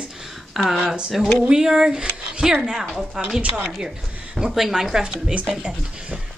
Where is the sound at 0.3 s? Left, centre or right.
Centre.